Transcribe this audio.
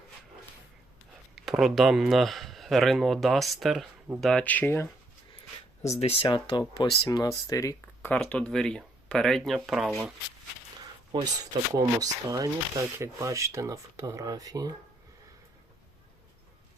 Продам на Renault Duster Dacia з 10 по 17 рік карту двері. Передня права. Ось в такому стані, так як бачите на фотографії.